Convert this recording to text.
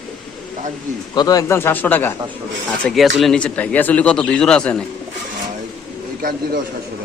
কাগজি। কত? একদম 700 টাকা। 700 টাকা। আচ্ছা, গ্যাস উলি নিচেরটা, গ্যাস উলি কত? দুই জোড়া আছে এনে। হ্যাঁ, এই কাগজিটাও 700।